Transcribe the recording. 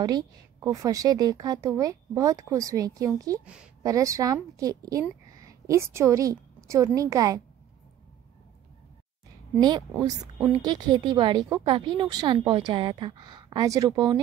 को फंसे देखा तो वे बहुत खुश हुए, क्योंकि परशुराम के इस चोरनी गाय ने उनके खेती बाड़ी को काफ़ी नुकसान पहुंचाया था। आज रूपऊ ने।